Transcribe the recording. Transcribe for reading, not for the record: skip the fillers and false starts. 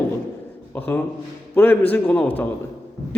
Oldu. Baxın, bura evimizin qonaq otağıdır.